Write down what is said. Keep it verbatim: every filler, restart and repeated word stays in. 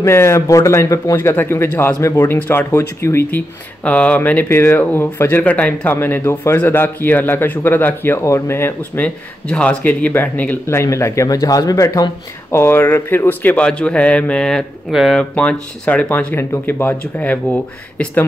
मैं border line पर पहुंच गया था क्योंकि जहाज़ में बोर्डिंग स्टार्ट हो चुकी हुई थी। आ, मैंने फिर फजर का टाइम था, मैंने दो फ़र्ज़ अदा किया, अल्लाह का शुक्र अदा किया और मैं उसमें जहाज़ के लिए बैठने के लाइन में लग गया। मैं जहाज़ में बैठा हूँ और फिर उसके बाद जो है मैं पाँच साढ़े पाँच घंटों के बाद जो है वो इस्तांबुल।